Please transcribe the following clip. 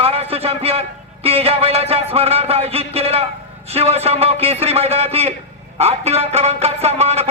Maharashtra champion तेजा बैलाच्या स्मरणार्थ आयोजित केलेला शिवशंभो केसरी मैदानातील 8व्या क्रमांकाचा मान.